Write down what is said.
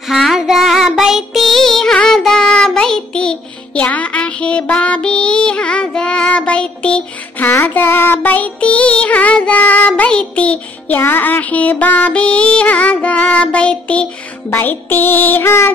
ഹാദാ ബൈത്തി ഹാദാ ബൈത്തി യാ അഹ്ബാബി ഹാദാ ബൈത്തി ഹാദാ ബൈത്തി ഹാദാ ബൈത്തി യാ അഹ്ബാബി ഹാദാ ബൈത്തി ബൈത്തി.